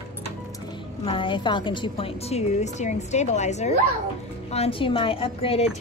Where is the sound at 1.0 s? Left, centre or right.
Left.